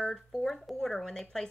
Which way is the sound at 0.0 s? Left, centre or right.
Centre.